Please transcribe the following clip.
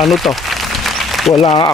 Ano to? Wala.